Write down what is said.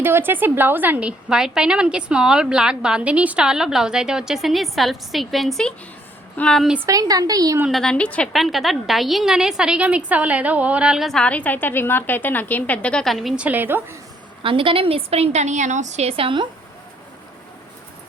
ఇది వచ్చేసి బ్లౌజ్ అండి. వైట్ పైన మనకి స్మాల్ బ్లాక్ బాందిని స్టైల్లో బ్లౌజ్ అయితే వచ్చేసింది. సెల్ఫ్ సీక్వెన్సీ. మిస్ప్రింట్ అంటే ఏముండదండి, చెప్పాను కదా. డయ్యింగ్ అనేది సరిగా మిక్స్ అవ్వలేదు. ఓవరాల్గా సారీస్ అయితే రిమార్క్ అయితే నాకేం పెద్దగా కనిపించలేదు, అందుకనే మిస్ప్రింట్ అని అనౌన్స్ చేశాము.